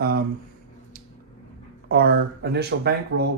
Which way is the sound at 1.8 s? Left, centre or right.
Right.